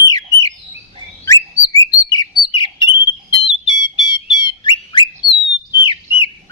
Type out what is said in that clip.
(no speech)